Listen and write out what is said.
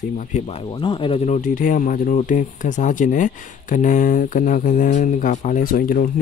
စေမှာဖြစ်ပါတယ်ပေါ့နော်။အဲ့တော့ကျွန်တော်ဒီထဲမှာကျွန်တော်တို့တင်ကစားခြင်းနဲ့ကနန်ကနာကစန်းကဘာလဲဆိုရင်ကျွန်တော်